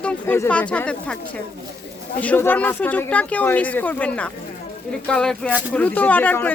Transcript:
একদম ফুল 5 হাতের থাকছে। এই সুবর্ণ সুযোগটা কেউ মিস করবেন না, কালার একটু অ্যাড করে দ্রুত অর্ডার করে।